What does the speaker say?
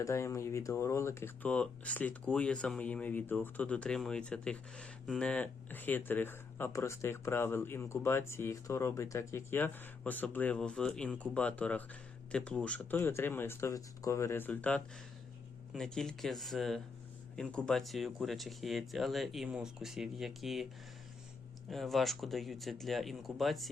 Переглядає мої відеоролики, хто слідкує за моїми відео, хто дотримується тих не хитрих, а простих правил інкубації, хто робить так, як я, особливо в інкубаторах теплуша, той отримає 100% результат не тільки з інкубацією курячих яєць, але і мускусів, які важко даються для інкубації.